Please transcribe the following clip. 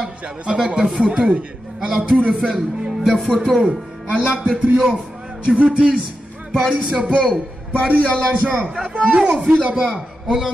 Avec des photos à la Tour Eiffel, des photos à l'Arc de Triomphe, qui vous disent Paris c'est beau, Paris a l'argent. Nous on vit là-bas, on a.